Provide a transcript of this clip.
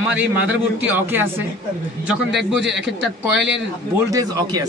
আমার এই মাদারবোর্ডটি ওকে আছে, যখন দেখবো যে এক একটা কয়েলের ভোল্টেজ ওকে আছে।